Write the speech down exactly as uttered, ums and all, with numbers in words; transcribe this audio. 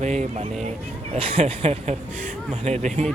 মানে মানে।